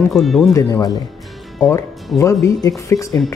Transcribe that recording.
को लोन देने वाले, और वह भी एक फिक्स।